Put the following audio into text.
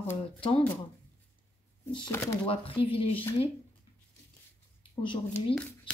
Tendre, ce qu'on doit privilégier aujourd'hui.